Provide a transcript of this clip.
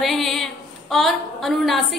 रहे हैं और अनुनासिक।